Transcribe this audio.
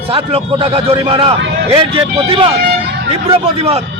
7 লক্ষ টাকা জরিমানা। এর যে প্রতিবাদ, তীব্র প্রতিবাদ।